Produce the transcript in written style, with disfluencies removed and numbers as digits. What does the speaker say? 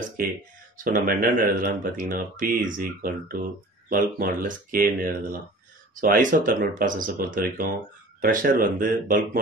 K. So நம்ம என்னென்னு எழுதலாம்னு பார்த்தீங்கன்னா, P is equal to bulk modulus கேன்னு எழுதலாம். ஸோ ஐசோதெர்மல் ப்ராசஸை பொறுத்த வரைக்கும் ப்ரெஷர் வந்து பல்க்.